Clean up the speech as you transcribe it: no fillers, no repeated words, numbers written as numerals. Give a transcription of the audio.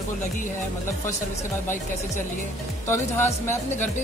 को लगी है, मतलब फर्स्ट सर्विस के बाद बाइक कैसे चल रही है। तो अभी जहाँ मैं अपने घर पे।